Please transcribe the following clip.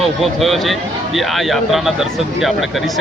ઊભો થયો છે એ આ યાત્રાના દર્શનથી આપણે કરી શકીએ.